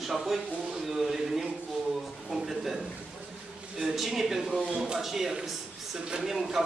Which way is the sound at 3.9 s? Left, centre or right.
Centre.